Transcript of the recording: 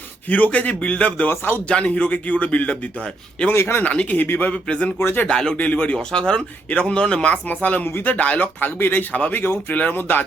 হিরোকে যে build up দেওয়া, south জানে হিরোকে কি করে বিল্ড আপ দিতে হয়, এবং এখানে নানিকে হেভিভাবে প্রেজেন্ট করেছে। ডায়লগ ডেলিভারি অসাধারণ। এরকম ধরনের মাস মশালা মুভিতে ডায়লগ থাকবে, এটাই স্বাভাবিক, এবং ট্রেলারের মধ্যে।